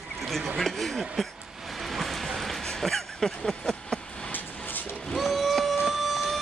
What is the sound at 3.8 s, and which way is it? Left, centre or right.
Vehicle, left.